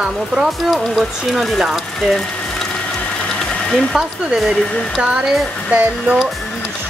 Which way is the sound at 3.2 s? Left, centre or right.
Centre.